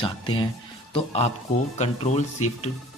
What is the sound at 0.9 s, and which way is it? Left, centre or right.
A man's voice, centre.